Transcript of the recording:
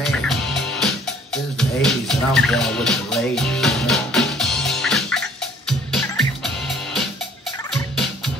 It's the 80s and I'm going with the ladies, you know?